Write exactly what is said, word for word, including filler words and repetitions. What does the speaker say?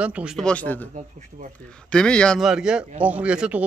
Tug'ishni boshlaydi. Oxiridan tug'ishni boshlaydi. Demak, yanvarga oxirigacha tug'ib.